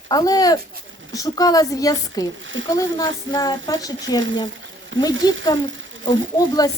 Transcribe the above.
Але шукала зв'язки. І коли в нас на 1 червня ми діткам в область.